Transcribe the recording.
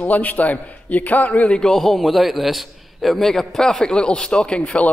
Lunchtime. You can't really go home without this. It would make a perfect little stocking filler.